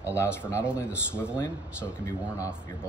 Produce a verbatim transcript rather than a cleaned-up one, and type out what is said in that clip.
Allows for not only the swiveling, so it can be worn off your boat.